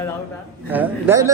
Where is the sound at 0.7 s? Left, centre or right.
Centre.